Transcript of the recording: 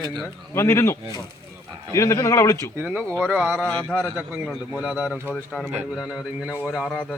വന്നിരുന്നു. ഇരുന്നിട്ട് നിങ്ങളെ വിളിച്ചു. ഇരുന്ന് ഓരോ ആധാര ചക്രങ്ങളുണ്ട്. മൂലാധാരം, സ്വാധിഷ്ഠാനം, മണിപുരാനം, ഇങ്ങനെ ഓരോ ആരാധ.